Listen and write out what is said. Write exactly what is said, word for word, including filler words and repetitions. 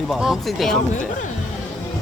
이봐, 녹색 됐어, 녹색.